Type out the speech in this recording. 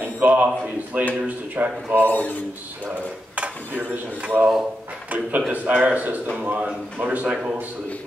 In golf, we use lasers to track the ball. We use computer vision as well. We've put this IR system on motorcycles so that you can